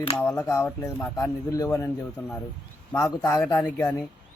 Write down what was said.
మా వల్ల కావట్లేదు, మా కాడ నిధులు లేవని చెబుతున్నారు. మాకు తాగటానికి కానీ.